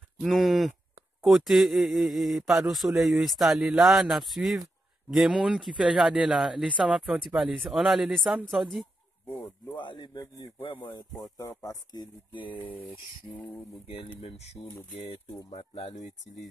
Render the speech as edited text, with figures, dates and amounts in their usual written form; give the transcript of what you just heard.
Nou kote pano solèy yo enstale la, n ap swiv. Gen moun ki fè jaden la. Lesam ap fè yon ti pale. Ann ale Lesam, sa w di? Bon, dlo a li menm li vrèman enpòtan paske li gen chou, nou gen li menm chou, nou gen tomat la nou itilize.